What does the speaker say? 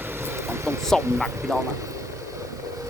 มันต้องซ่อมหนักพี่น้องนะ